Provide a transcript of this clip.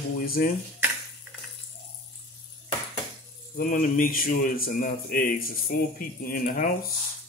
Boys in. I'm going to make sure it's enough eggs. There's 4 people in the house.